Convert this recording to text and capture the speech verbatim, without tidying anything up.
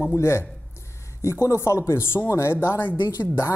Mulher. E quando eu falo persona, é dar a identidade.